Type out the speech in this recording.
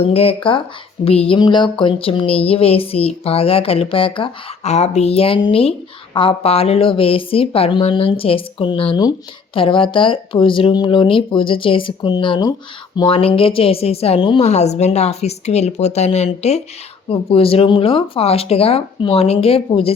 పొంగాక బియ్యంలో కొంచెం నెయ్యి వేసి బాగా కలిపాక ఆ బియ్యాన్ని ఆ పాలులో వేసి పరమాన్నం చేసుకున్నాను. తర్వాత పూజ రూమ్లోని పూజ చేసుకున్నాను. మార్నింగే చేసేసాను. మా హస్బెండ్ ఆఫీస్కి వెళ్ళిపోతానంటే పూజ రూమ్లో ఫాస్ట్గా మార్నింగే పూజ.